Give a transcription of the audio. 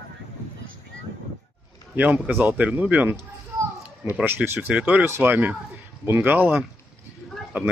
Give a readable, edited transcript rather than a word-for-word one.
Я вам показал отель Нубиан. Мы прошли всю территорию с вами. Бунгало.